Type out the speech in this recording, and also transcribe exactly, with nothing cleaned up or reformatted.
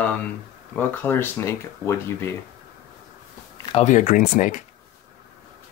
Um, what color snake would you be? I'll be a green snake.